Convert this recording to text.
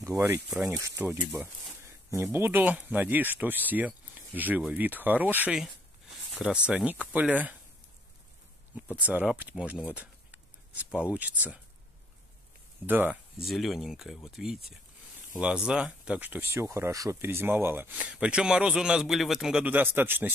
Говорить про них что-либо не буду. Надеюсь, что все живы. Вид хороший. Краса Никополя. Поцарапать можно вот получится. Да, зелененькая, вот видите, лоза. Так что все хорошо перезимовало. Причем морозы у нас были в этом году достаточно.